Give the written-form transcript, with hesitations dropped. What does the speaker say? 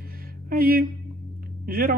Aí, geralmente.